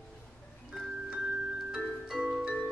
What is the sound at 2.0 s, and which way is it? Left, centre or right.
Music, centre.